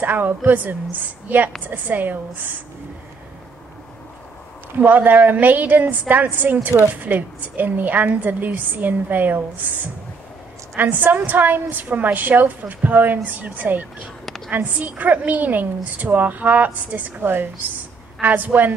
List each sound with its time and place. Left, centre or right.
0.0 s a woman's voice: right
4.7 s a woman's voice: right